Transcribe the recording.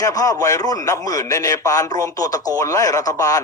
ค่ภาพวัยรุ่นนับหมื่นในเนปาลรวมตัวตะโกนไล่รัฐบาล